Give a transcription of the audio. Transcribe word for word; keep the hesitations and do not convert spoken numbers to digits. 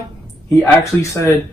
He actually said